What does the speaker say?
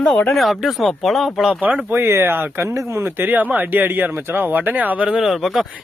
உடனே அப்படியே சும்மா பொலா பொலா பொலான்னு போய் கண்ணுக்கு முன்னு தெரியாம அடி அடிக்க ஆரம்பிச்சான். உடனே அவர் வந்து ஒரு பக்கம்.